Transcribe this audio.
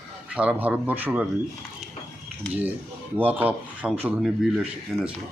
সারা ভারতবর্ষব্যাপী যে ওয়াকফ সংশোধনী বিল এনেছে।